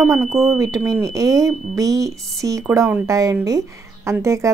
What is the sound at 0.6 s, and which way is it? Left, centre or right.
Speech, right.